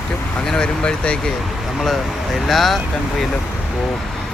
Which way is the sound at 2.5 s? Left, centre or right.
Centre.